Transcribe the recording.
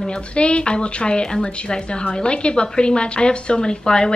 The mail today. I will try it and let you guys know how I like it, but pretty much I have so many flyaways.